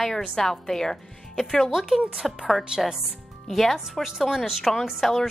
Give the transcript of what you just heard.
Buyers out there, if you're looking to purchase, yes, we're still in a strong seller's